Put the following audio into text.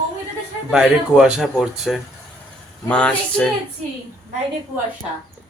বাইরে কুয়াশা পড়ছে, মা আসছে। বাইরে কুয়াশা।